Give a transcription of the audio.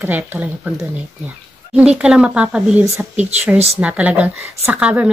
Sekreto lang yung pag-donate niya. Hindi ka lang mapapabilib sa pictures na talagang sa cover.